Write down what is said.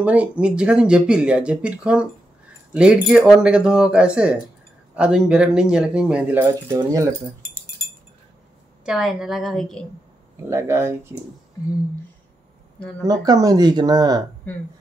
ᱢᱟᱱᱮ ᱢᱤᱫ ᱡᱚᱠᱷᱟ ᱫᱚᱧ ᱡᱟᱹᱯᱤᱫ ᱞᱮᱜᱼᱟ, ᱡᱟᱹᱯᱤᱫ ᱠᱷᱚᱱ ᱞᱟᱭᱤᱴ ᱜᱮ ᱚᱱ ᱨᱮᱜᱮ ᱫᱚᱦᱚ ᱠᱟᱜᱼᱟᱭ ᱥᱮ, ᱟᱫᱚᱧ ᱵᱮᱨᱮᱫ ᱮᱱᱟᱹᱧ, ᱧᱮᱞ ᱠᱟᱹᱱᱟᱹᱧ ᱢᱮᱦᱮᱱᱫᱤ ᱞᱟᱜᱟᱣ ᱪᱷᱩᱴᱟᱹᱣ ᱮᱱᱟ, ᱧᱮᱞ ᱯᱮ᱾ ᱪᱟᱵᱟᱭᱮᱱᱟ, ᱞᱟᱜᱟᱣ ᱦᱩᱭ ᱠᱮᱜ ᱟᱹᱧ᱾ ᱞᱟᱜᱟᱣ ᱦᱩᱭ ᱠᱮᱜ ᱟᱹᱧ᱾ ᱱᱚᱝᱠᱟ ᱢᱮᱦᱮᱱᱫᱤ ᱠᱟᱱᱟ᱾